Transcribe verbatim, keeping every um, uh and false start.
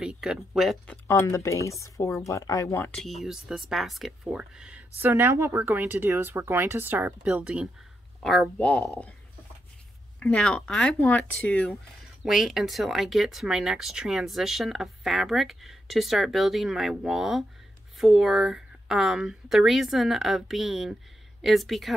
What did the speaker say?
Pretty good width on the base for what I want to use this basket for. So now what we're going to do is we're going to start building our wall. Now I want to wait until I get to my next transition of fabric to start building my wall. For um, the reason of being is because